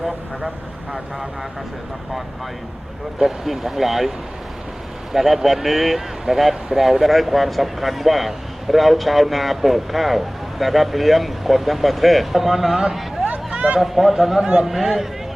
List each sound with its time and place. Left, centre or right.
3.2 s speech: centre
5.1 s speech: centre
13.7 s speech: centre
14.4 s a man's voice: centre
14.7 s speech: centre